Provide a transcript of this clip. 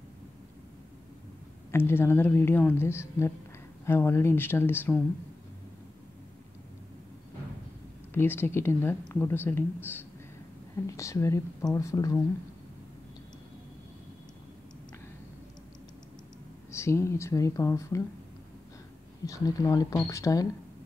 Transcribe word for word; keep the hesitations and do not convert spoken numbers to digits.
And there's another video on this that I have already installed this ROM. Please check it in that. Go to settings, and it's very powerful ROM. See, it's very powerful. It's like lollipop style.